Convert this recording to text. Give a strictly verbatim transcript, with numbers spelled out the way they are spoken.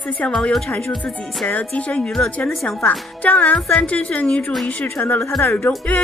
次向网友阐述自己想要跻身娱乐圈的想法。《战狼三》甄选女主一事传到了他的耳中。六月。